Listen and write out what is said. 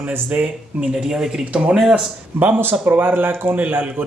De minería de criptomonedas. Vamos a probarla con el algoritmo.